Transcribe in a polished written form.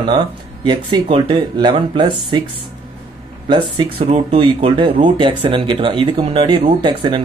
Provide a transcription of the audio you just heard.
X equal to 11 plus 6 plus 6 root 2 equal to root x என்னன்னு கேட்டிருக்கான். இதுக்கு முன்னாடி ரூட் எக்ஸ் என்னன்னு.